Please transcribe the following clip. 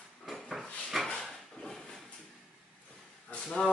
And now